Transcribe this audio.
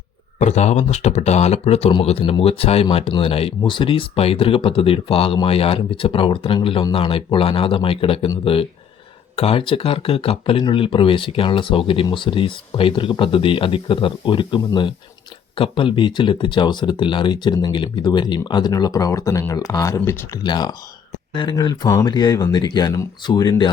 പ്രതാപം നഷ്ടപ്പെട്ട ആലപ്പുഴ തുറമുഖത്തിന്റെ മുഖച്ഛായ മാറ്റുന്നതിനായി മുസിരീസ് പൈതൃക പദ്ധതിയുടെ ഭാഗമായി ആരംഭിച്ച പ്രവർത്തനങ്ങളിലൊന്നാണ് ഇപ്പോൾ അനാഥമായി കിടക്കുന്നത്. കാഴ്ചക്കാർക്ക് കപ്പലിനുള്ളിൽ പ്രവേശിക്കാനുള്ള സൗകര്യം മുസിരീസ് പൈതൃക പദ്ധതി അധികൃതർ ഒരുക്കുമെന്ന് കപ്പൽ ബീച്ചിലെത്തിച്ച അവസരത്തിൽ അറിയിച്ചിരുന്നെങ്കിലും ഇതുവരെയും അതിനുള്ള പ്രവർത്തനങ്ങൾ ആരംഭിച്ചിട്ടില്ല. നേരങ്ങളിൽ ഫാമിലിയായി വന്നിരിക്കാനും സൂര്യന്റെ.